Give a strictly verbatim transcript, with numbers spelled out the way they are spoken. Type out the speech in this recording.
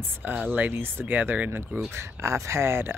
Uh, ladies together in the group. I've had